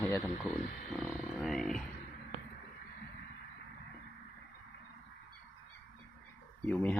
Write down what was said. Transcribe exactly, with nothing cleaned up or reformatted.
พญาทองคูณโอ้ย อยู่ไม่